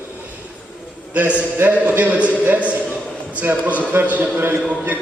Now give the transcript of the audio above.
10, 11.10 – це про затвердження переліку об'єктів.